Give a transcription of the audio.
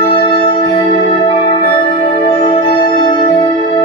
(no speech)